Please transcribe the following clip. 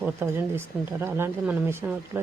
4,000 తీసుకుంటారు. అలాంటిది మన మిషన్ వర్క్లో.